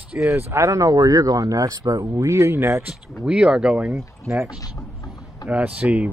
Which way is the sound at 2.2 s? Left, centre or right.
Right.